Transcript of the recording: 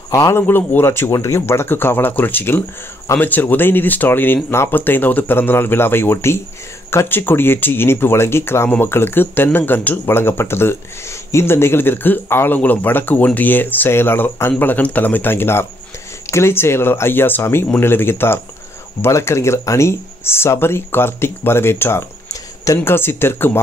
ஆலங்குளம் ஊராட்சி ஒன்றியம் வடக்கு காவலாக்குறிச்சியில் அமைச்சர் உதயநிதி ஸ்டாலினின் 45வது பிறந்தநாள் விழாவை ஒட்டி கட்சி கொடியேற்றி இனிப்பு வழங்கி கிராம மக்களுக்கு தென்னங்கன்று வழங்கப்பட்டது. இந்த நிகழ்விற்கு ஆலங்குளம் வடக்கு ஒன்றிய செயலாளர் அன்பழகன் தலைமை தாங்கினார். கிளை செயலாளர் ஐயாசாமி முன்னிலை வகித்தார். வழக்கறிஞர் அணி சபரி கார்த்திக் வரவேற்றார். தென்காசி தெற்கு.